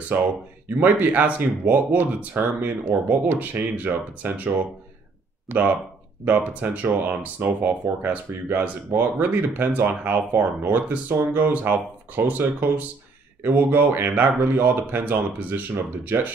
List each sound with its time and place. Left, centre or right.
0.1 s speech: right
5.5 s speech: right